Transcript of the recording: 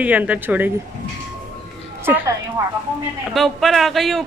ये अंदर छोड़ेगी। अब मैं ऊपर आ गई हूँ।